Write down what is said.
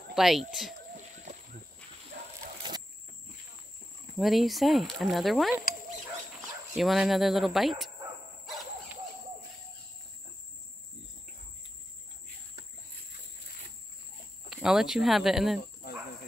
Bite. What do you say? Another one? You want another little bite? I'll let you have it and then...